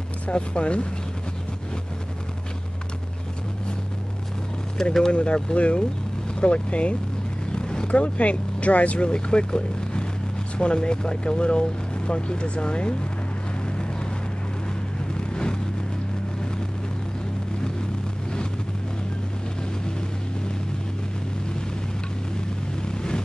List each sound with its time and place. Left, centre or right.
0.3 s speech: left
4.8 s speech: centre
5.1 s speech: left
7.5 s a sound: left
7.9 s speech: left
15.1 s a sound: left
22.8 s vehicle: left